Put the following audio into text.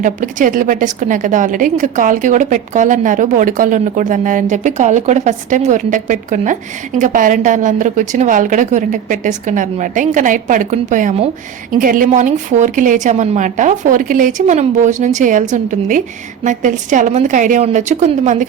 అప్పటికి చేతులు పెట్టేసుకున్నా కదా ఆల్రెడీ, ఇంకా కాలుకి కూడా పెట్టుకోవాలన్నారు, బోడి కాళ్ళు ఉండకూడదు అన్నారని చెప్పి కాలు కూడా ఫస్ట్ టైం గోరింటాకు పెట్టుకున్నా. ఇంకా పేరెంట్ వాళ్ళందరూ కూర్చుని వాళ్ళు కూడా గోరింటాకు పెట్టేసుకున్నారు అనమాట. ఇంకా నైట్ పడుకుని పోయాము. ఇంకా ఎర్లీ మార్నింగ్ 4కి లేచామన్నమాట. 4కి లేచి మనం భోజనం చేయాల్సి ఉంటుంది. నాకు తెలిసి చాలామందికి ఐడియా ఉండొచ్చు, కొంతమందికి.